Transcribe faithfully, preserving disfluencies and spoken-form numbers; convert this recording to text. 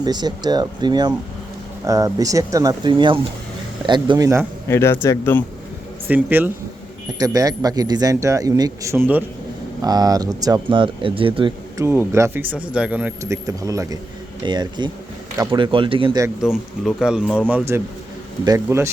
বেশি একটা প্রিমিয়াম, বেশি একটা না, প্রিমিয়াম একদমই না। এটা হচ্ছে একদম সিম্পল একটা ব্যাগ, বাকি ডিজাইনটা ইউনিক, সুন্দর। আর হচ্ছে আপনার যেহেতু একটু গ্রাফিক্স আছে, যার কারণে একটু দেখতে ভালো লাগে এই আর কি। কাপড়ের কোয়ালিটি কিন্তু একদম লোকাল নর্মাল যে ব্যাগগুলো।